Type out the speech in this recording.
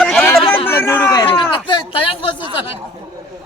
जोडू काय? तयार बसू चला.